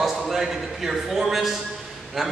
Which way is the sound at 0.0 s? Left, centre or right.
Centre.